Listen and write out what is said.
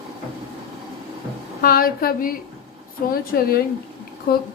Harika bir sonuç alıyorum.